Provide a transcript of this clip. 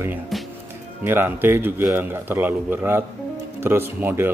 Ini rantai juga nggak terlalu berat. Terus model